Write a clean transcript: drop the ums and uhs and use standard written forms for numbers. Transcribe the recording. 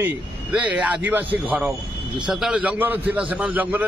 ରେ ଆଦିବାସୀ ଘର, ସେତେବେଳେ ଜଙ୍ଗଲ ଥିଲା, ସେମାନେ ଜଙ୍ଗଲରେ।